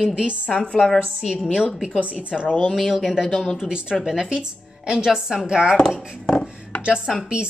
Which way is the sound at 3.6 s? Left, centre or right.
Right.